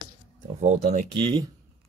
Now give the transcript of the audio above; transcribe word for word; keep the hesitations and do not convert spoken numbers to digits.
Então, voltando aqui.